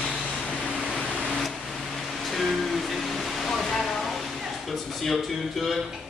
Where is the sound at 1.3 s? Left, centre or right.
Centre.